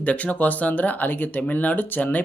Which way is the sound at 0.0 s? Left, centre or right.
Left.